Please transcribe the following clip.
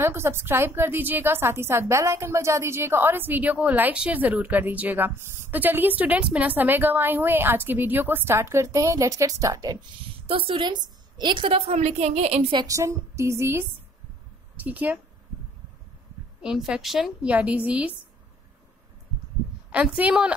को सब्सक्राइब कर दीजिएगा, साथ ही साथ बेल आइकन बजा दीजिएगा और इस वीडियो को लाइक शेयर जरूर कर दीजिएगा। तो चलिए स्टूडेंट्स, बिना समय गंवाए हुए आज के वीडियो को स्टार्ट करते हैं। Let's get started. तो स्टूडेंट्स, एक तरफ हम लिखेंगे इन्फेक्शन डिजीज, ठीक है, इन्फेक्शन या disease, and same on